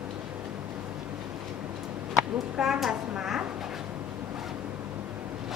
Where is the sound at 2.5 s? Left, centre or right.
Centre.